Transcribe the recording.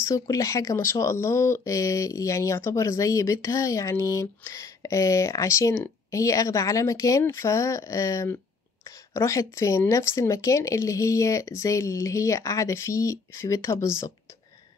بصوا كل حاجة ما شاء الله، يعني يعتبر زي بيتها يعني، عشان هي اخدة على مكان، ف راحت في نفس المكان اللي هي زي اللي هي قاعدة فيه في بيتها بالظبط.